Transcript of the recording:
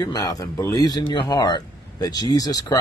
Your mouth and believes in your heart that Jesus Christ